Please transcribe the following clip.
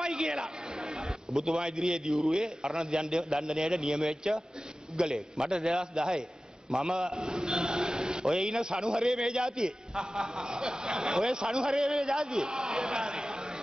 කියලා. ඔබතුමා ඉදිරියේ දිවුරුවේ මරණ දණ්ඩනයට නියම වෙච්ච පුද්ගලයෙක්. මට 2010 මම ඔය ඉන්න සනුහරේ මේ ජාතියේ. ඔය සනුහරේ මේ ජාතියේ.